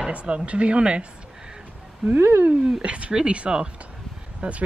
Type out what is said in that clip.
This long, to be honest. Ooh, it's really soft. That's